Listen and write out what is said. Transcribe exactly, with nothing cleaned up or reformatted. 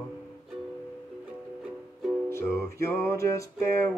So if you'll just bear